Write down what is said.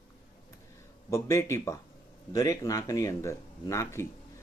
બબ્બે ટીપા દરેક નાકની અંદર નાખી.